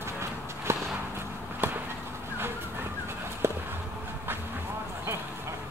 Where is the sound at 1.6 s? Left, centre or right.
Right.